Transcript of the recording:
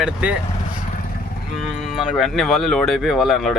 పెడితే మనకు వెంటనే ఇవ్వాలి, లోడ్ అయిపోయి ఇవ్వాలి, అన్లోడ్.